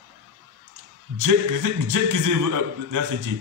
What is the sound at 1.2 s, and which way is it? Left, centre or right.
A man's voice, right.